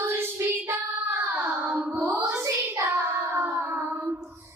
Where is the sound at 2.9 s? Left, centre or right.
Right.